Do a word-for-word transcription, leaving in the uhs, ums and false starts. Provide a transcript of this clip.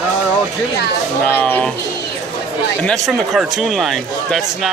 Not all Jimmy. No. And that's from the cartoon line. That's not.